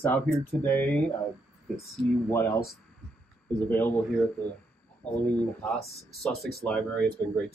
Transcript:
Out here today to see what else is available here at the Helene Haas Sussex Library. It's been great.